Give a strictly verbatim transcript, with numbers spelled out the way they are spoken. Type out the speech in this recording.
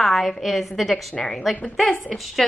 Five is the dictionary. Like with this, it's just